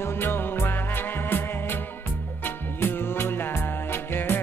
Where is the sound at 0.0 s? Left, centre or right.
Left.